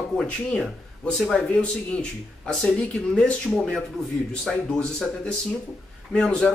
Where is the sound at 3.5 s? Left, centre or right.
Centre.